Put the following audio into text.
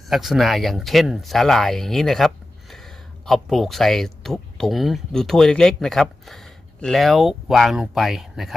ลักษณะอย่างเช่นสาหร่ายอย่างนี้นะครับ เอาปลูกใส่ถุงดูถ้วยเล็กๆนะครับ แล้ววางลงไปนะครับ